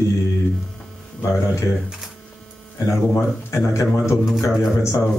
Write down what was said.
Y la verdad que en aquel momento nunca había pensado.